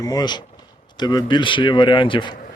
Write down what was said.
Можеш, в тебе більше є варіантів.